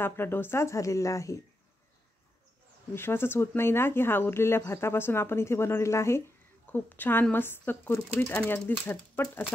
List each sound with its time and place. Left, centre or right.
0.0 s speech: left
2.9 s speech: left
6.7 s speech: left